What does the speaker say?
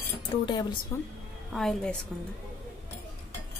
2 table spoon oil వేసుకుందాం.